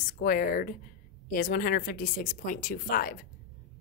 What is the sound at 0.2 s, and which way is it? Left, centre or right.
A woman's voice, left.